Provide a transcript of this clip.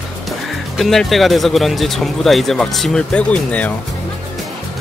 끝날 때가 돼서 그런지 전부 다 이제 막 짐을 빼고 있네요.